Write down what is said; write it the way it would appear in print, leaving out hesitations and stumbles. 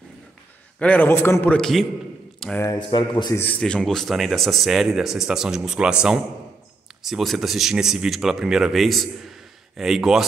Galera, eu vou ficando por aqui. Espero que vocês estejam gostando aí dessa série, dessa estação de musculação. Se você está assistindo esse vídeo pela primeira vez e gosta